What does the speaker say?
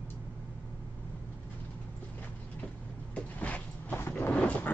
(no speech)